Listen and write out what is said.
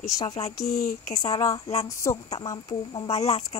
Ishraf lagi. Kaisara langsung tak mampu membalas.